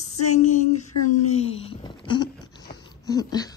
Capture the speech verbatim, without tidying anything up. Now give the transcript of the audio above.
Singing for me.